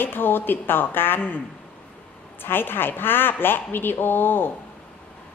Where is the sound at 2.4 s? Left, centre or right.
Left.